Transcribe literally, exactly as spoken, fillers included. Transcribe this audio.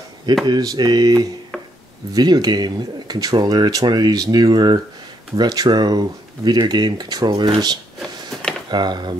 It is a video game controller. It's one of these newer retro video game controllers. Um,